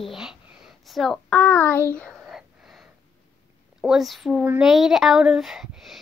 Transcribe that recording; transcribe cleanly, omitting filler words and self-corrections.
So I was made out of.